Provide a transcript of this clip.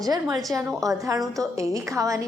ગાજર મરચાંનું અથાણું તો એવી ખાવાની.